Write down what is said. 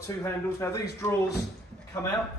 Two handles. Now these drawers come out.